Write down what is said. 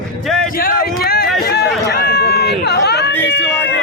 Jai Jijau, Jai Shivray. Chhatrapati Shivaji.